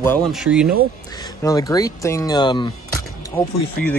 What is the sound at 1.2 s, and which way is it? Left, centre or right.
Speech, centre.